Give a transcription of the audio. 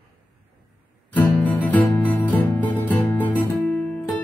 (no speech)